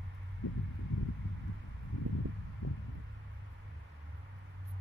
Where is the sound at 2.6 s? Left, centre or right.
Left.